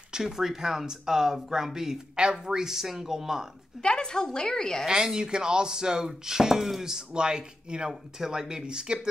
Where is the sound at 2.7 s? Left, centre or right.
Centre.